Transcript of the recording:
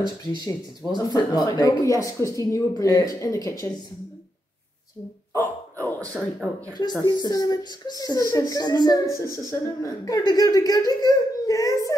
Much appreciated, wasn't it, nutmeg? Oh yes, Christine, you were brilliant in the kitchen. So, oh, sorry. Oh, yeah. Christine Cinnamon, Christine Cinnamon, Cinnamon. Gurdy, gurdy, gurdy, gurdy. Yes.